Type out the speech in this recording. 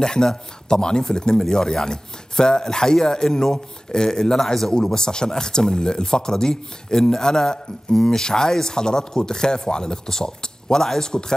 إحنا طمعانين في ال 2 مليار يعني. فالحقيقة انه اللي أنا عايز أقوله بس عشان اختم الفقرة دي، ان أنا مش عايز حضراتكم تخافوا على الاقتصاد ولا عايزكم تخافوا.